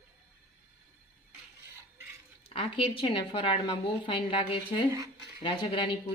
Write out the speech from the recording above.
આ ખીર છે ને ફરાળમાં બહુ ફાઇન લાગે છે. રાજગરાની પૂરી.